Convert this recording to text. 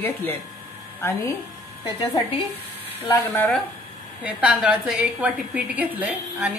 घेतले आणि त्याच्यासाठी लागणारं हे तांदळाचं 1 वाटी पीठ घेतलंय आणि.